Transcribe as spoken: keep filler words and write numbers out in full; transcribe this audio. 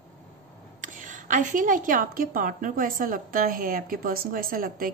I feel like कि आपके partner को ऐसा लगता है, आपके पर्सन को ऐसा लगता है।